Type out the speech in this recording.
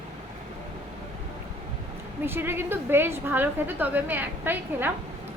মিষ্টিটা কিন্তু বেশ ভালো খেতে, তবে আমি একটাই খেলাম।